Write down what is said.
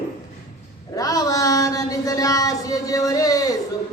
Ravan निजल्या शेजेवरे.